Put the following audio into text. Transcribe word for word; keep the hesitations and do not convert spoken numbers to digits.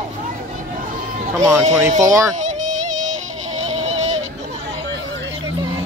Come on, twenty-four.